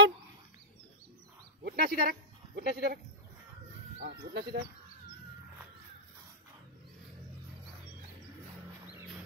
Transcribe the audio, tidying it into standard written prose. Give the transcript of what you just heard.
घुटना सीधा रख, घुटना सीधा रख, हाँ घुटना सीधा रख।